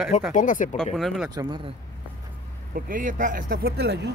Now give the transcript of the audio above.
Póngase porque. Para ponerme la chamarra. Porque ahí está fuerte la lluvia.